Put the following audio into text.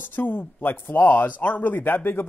Two like flaws aren't really that big of